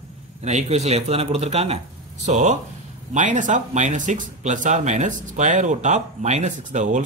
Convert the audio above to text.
ஏன்னா equation F தானே கொடுத்துருக்காங்க. So minus of minus 6 plus or minus square root of minus 6 the whole.